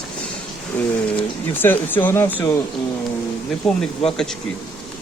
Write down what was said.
І все, всього-навсього неповних два качки.